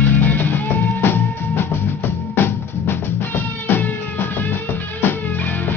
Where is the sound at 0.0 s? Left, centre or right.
Left.